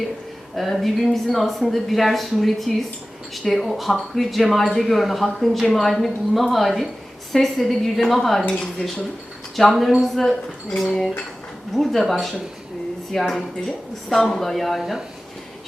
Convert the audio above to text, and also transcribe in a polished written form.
Birbirimizin aslında birer suretiyiz. İşte o hakkı cemalde görme, hakkın cemalini bulma hali, sesle de birleme halini biz yaşadık. Canlarımızla burada başladık ziyaretleri, İstanbul ayağıyla.